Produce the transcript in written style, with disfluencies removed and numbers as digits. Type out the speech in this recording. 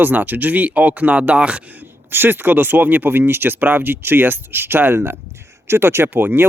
To znaczy drzwi, okna, dach, wszystko dosłownie powinniście sprawdzić, czy jest szczelne. Czy to ciepło nie